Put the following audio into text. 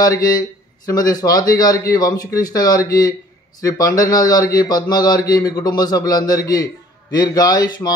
గారికి, శ్రీమతి స్వాతి గారికి, వంశీకృష్ణ గారికి, శ్రీ పండరినాథ్ గారికి, పద్మ గారికి, మీ కుటుంబ సభ్యులందరికీ దీర్ఘాయుష్మాన్.